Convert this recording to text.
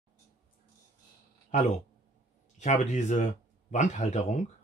Hallo, ich habe diese Wandhalterung.